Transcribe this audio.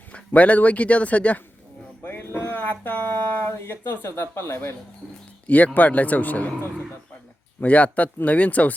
बैलाचं वय किती आता सध्या? बैल आता एक चौशात दात पडलाय बैल. एक पाडलाय चौशाला. एक चौशात दात पडलाय. म्हणजे आत्ता नवीन चौसा.